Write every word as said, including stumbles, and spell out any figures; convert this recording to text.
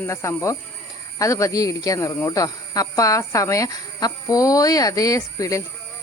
സംഭവം അത് പതിയെ ഇടിക്കാൻ ഇറങ്ങും കേട്ടോ. അപ്പം ആ സമയം ആ പോയ അതേ സ്പീഡിൽ.